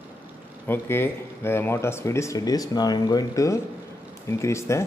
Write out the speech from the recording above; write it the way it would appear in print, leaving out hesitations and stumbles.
Okay, the motor speed is reduced. Now I am going to increase the